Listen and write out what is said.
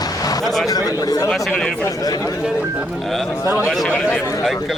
ಶುಭಾಶಯಗಳು ಹೇಳ್ಬಿಡಿ. ಶುಭಾಶಯಗಳು.